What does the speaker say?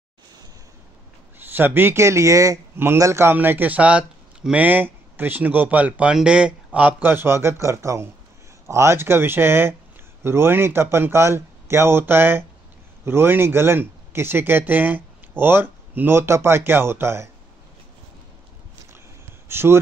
सभी के लिए मंगल कामना के साथ मैं कृष्ण गोपाल पांडे आपका स्वागत करता हूं। आज का विषय है रोहिणी तपन काल क्या होता है, रोहिणी गलन किसे कहते हैं और नौतपा क्या होता है। सूर्य।